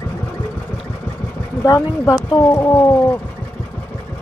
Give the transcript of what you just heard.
Ang daming bato, oh.